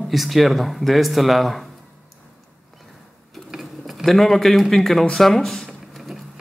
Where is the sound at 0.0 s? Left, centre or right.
Centre.